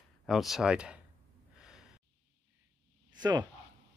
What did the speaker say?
Outside. So.